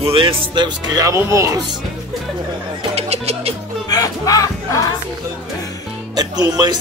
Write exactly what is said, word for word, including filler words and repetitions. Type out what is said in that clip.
Pudesse, deves cagar bombons. A tua mãe.